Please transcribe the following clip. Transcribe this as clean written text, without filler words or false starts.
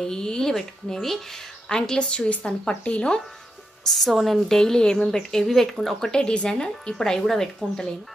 Daily పెట్టుకునేవి anklets చూపిస్తాను పట్టీలో. So నేను daily ఏమేమి ఏవి పెట్టుకుంటా, ఒకటే డిజైన్, ఇప్పుడు అవి కూడా పెట్టుకుంటలేను.